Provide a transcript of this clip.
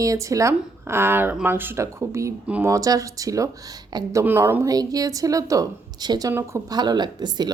নিয়েছিলাম। আর মাংসটা খুবই মজার ছিল, একদম নরম হয়ে গিয়েছিল, তো সেজন্য খুব ভালো লাগতেছিল।